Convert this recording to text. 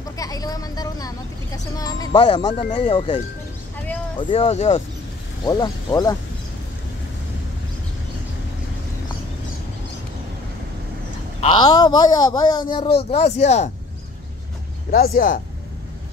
Porque ahí le voy a mandar una notificación nuevamente. Vaya, mándame ahí, ok. Adiós. Adiós, adiós. Hola, hola. Ah, vaya, vaya, doña Ruth, gracias. Gracias.